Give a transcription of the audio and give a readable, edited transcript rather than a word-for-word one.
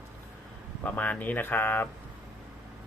ประมาณนี้นะครับ